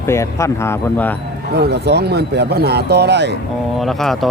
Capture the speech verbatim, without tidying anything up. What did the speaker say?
แปดพันหาเพิ่นว่า เออก็สองหมื่นแปดพันหาต่อได้ อ๋อราคาต่อ